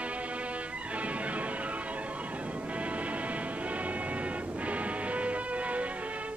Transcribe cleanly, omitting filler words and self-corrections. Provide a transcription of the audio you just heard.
(no speech)